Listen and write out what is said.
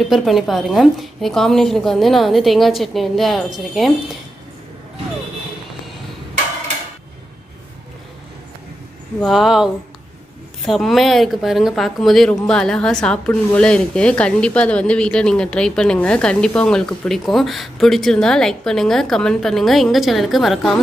Prepare பண்ணி பாருங்கள். இது காம்பினேஷனுக்கு வந்து நான் வந்து தேங்காய் சட்னி வந்து வச்சுருக்கேன். வாவ், செம்மையாக இருக்குது பாருங்கள். பார்க்கும்போதே ரொம்ப அழகாக சாப்பிடணும் போல் இருக்குது. கண்டிப்பாக அதை வந்து வீட்டில் நீங்கள் ட்ரை பண்ணுங்கள். கண்டிப்பாக உங்களுக்கு பிடிக்கும். பிடிச்சிருந்தா லைக் பண்ணுங்கள், கமெண்ட் பண்ணுங்கள். எங்கள் சேனலுக்கு மறக்காமல்.